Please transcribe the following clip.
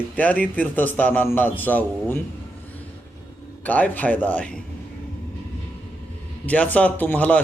इत्यादी तीर्थस्थानांना जाऊन काय फायदा आहे, ज्याचा तुम्हाला?